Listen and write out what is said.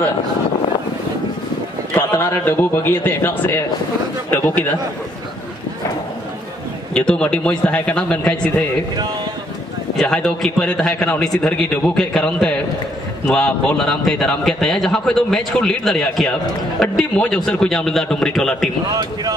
पातड़ा रे डबू बगियते एटाक से डबू किदा। nyutum अडी मौज तहे कना मेनखान सीधे जहां दो कीपर तहे कना उनी सीधे गे डबू के कारण ते नोआ बॉल आराम ते दाराम के तया जहां कोई दो मैच को लीड दाड़िया किया अड्डी मौज अवसर को जाम लेदा डुमरी टोला टीम।